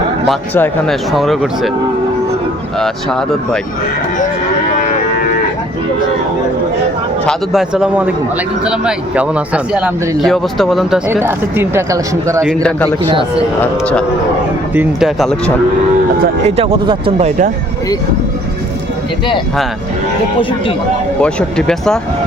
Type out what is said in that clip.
বাচ্চা এখানে সংগ্রহ করছে শাহাদত ভাই। শাহাদত ভাই, আসসালামু আলাইকুম। ওয়ালাইকুম সালাম ভাই। কেমন আছেন? আছি আলহামদুলিল্লাহ। কি অবস্থা বলেন তো আজকে? এটা আছে তিনটা কালেকশন করা আছে, তিনটা গ্রাম থেকে কিনা কালেকশন। আছে। আচ্ছা, তিনটা কালেকশন। আচ্ছা, এটা কত যাচ্ছেন ভাই এটা? এটা? হ্যাঁ। এটা 65। 65। বেচা?